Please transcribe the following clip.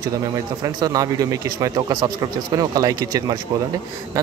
చూద్దాం ఏమైతే ఫ్రెండ్స్. నా వీడియో మీకు ఇష్టమైతే ఒక సబ్స్క్రైబ్ చేసుకొని ఒక లైక్ ఇచ్చేది మర్చిపోదండి.